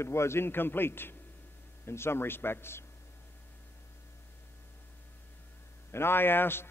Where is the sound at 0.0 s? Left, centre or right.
Left.